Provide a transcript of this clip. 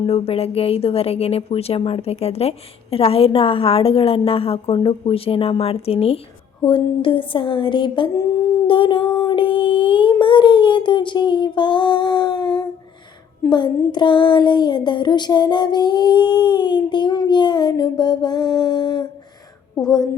ಬೆಳಗ್ಗೆ 5:30ಗೆ ಪೂಜೆ ಮಾಡಬೇಕಾದ್ರೆ ರಾಯರ ಹಾಡುಗಳನ್ನು ಹಾಕ್ಕೊಂಡು ಪೂಜೆನ ಮಾಡ್ತೀನಿ. ಒಂದು ಸಾರಿ ಬಂದು ನೋಡಿ ಮರೆಯದು ಜೀವ, ಮಂತ್ರಾಲಯ ದರ್ಶನವೇ ದಿವ್ಯ ಅನುಭವ.